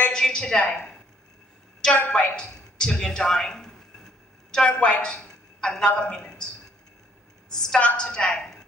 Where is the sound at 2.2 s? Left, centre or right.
Centre.